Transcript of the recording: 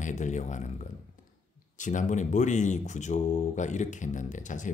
해드리려고 하는 건 지난번에 머리 구조가 이렇게 했는데 자세히.